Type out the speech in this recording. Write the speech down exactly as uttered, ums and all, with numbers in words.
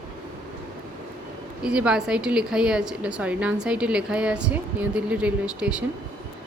এই যে বাঁ সাইডে লেখাই আছে, সরি, ডান সাইডে লেখাই আছে new Delhi railway station.